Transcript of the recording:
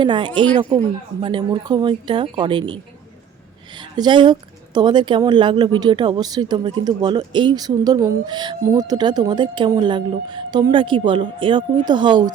না, এই রকম মানে মূর্খমিটা করেনি। যাই হোক, তোমাদের কেমন লাগলো ভিডিওটা অবশ্যই তোমরা কিন্তু বলো। এই সুন্দর মুহূর্তটা তোমাদের কেমন লাগলো, তোমরা কি বলো? এরকমই তো হওয়া উচিত।